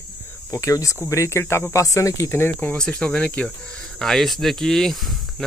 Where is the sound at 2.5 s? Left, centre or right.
Left.